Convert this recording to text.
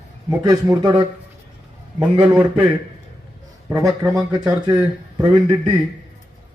मुकेश मुर्तडक, मंगल वरपे, प्रभाग क्रमांक 4चे प्रवीण दिड्डी.